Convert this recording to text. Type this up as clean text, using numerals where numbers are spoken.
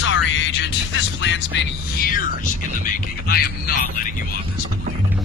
Sorry, Agent. This plan's been years in the making. I am not letting you off this plane.